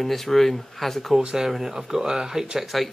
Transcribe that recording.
In this room has a Corsair in it. I've got a HX8.